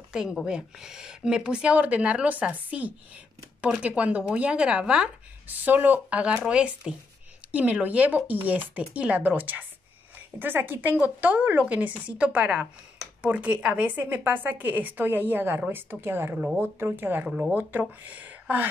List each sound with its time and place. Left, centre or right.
0.1 s a woman's voice: centre; by 17.3 s right
17.3 s speech: centre
17.6 s a woman's voice: right